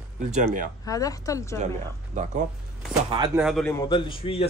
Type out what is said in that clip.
للجامعة. هذا حتى الجامعة. D'accord. صح، عندنا هذو les modèles اللي شوية.